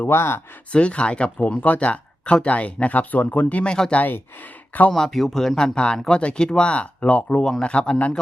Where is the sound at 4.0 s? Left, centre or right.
Left.